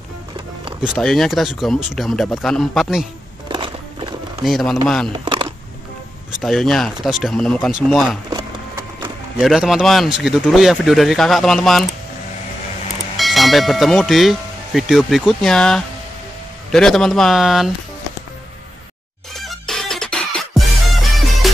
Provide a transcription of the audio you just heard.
Bus Tayonya kita juga sudah mendapatkan 4 nih. Nih teman-teman, bus Tayonya kita sudah menemukan semua. Ya udah teman-teman, segitu dulu ya video dari kakak teman-teman. Sampai bertemu di video berikutnya. Dadah teman-teman.